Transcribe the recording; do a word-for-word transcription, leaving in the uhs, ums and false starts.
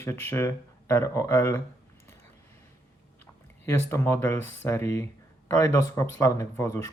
Trzy R O L. Jest to model z serii Kalejdoskop Sławnych Wozów.